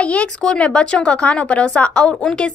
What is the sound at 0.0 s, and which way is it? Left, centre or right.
A woman's voice, left.